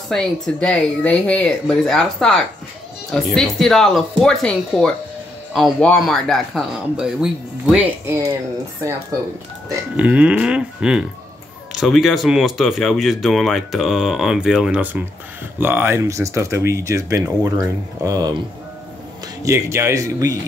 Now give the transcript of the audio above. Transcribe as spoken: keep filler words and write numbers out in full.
Seen today they had, but it's out of stock. A sixty dollar fourteen quart on Walmart dot com. But we went in Sam's Club and got that. Mm-hmm. So we got some more stuff, y'all. We just doing like the uh, unveiling of some little items and stuff that we just been ordering. Um, yeah, guys, we.